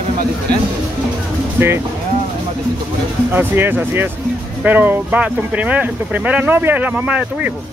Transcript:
Es más diferente. Sí. Es más distinto por eso. Así es, así es. Pero va, tu primera novia es la mamá de tu hijo.